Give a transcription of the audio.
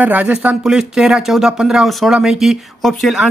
Rajasthan police 13, 14, 15 और 16 मई की official.